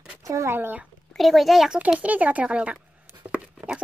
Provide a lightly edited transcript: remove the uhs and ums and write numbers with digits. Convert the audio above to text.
제목 말네요. 그리고 이제 약속해 시리즈가 들어갑니다.